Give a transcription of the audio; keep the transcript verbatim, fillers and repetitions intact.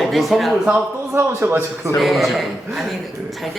뭐 선물 사, 또 사오셔가지고. 네. 아니 잘.